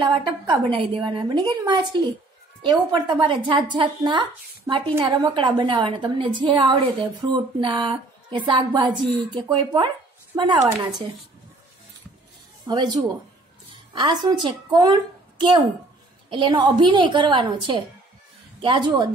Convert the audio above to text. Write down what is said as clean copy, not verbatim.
આવા ટપકા બનાવી દેવાના. બની ગઈ ને માછલી? એવું પણ તમારે જાત જાતના માટીના રમકડા બનાવવાના. તમને જે આવડે તે, ફ્રૂટના કે શાકભાજી કે કોઈ પણ બનાવવાના છે. હવે જુઓ, આ શું છે? કોણ કેવું, એટલે એનો અભિનય કરવાનો છે કે આ જુઓ.